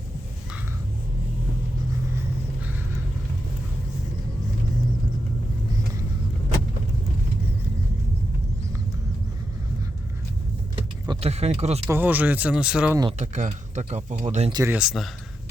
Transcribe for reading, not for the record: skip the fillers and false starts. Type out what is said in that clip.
Потихеньку розпогоджується, але все одно така погода інтересна.